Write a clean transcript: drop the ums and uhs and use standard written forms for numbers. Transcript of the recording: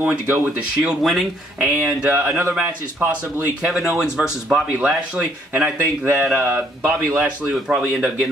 Going to go with the Shield winning, and another match is possibly Kevin Owens versus Bobby Lashley, and I think that Bobby Lashley would probably end up getting